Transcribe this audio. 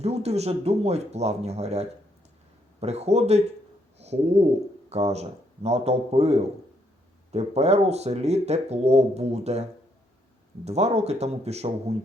Люди вже думають, плавні горять. Приходить, ху, каже, натопив. Тепер у селі тепло буде. 2 роки тому пішов Гунь.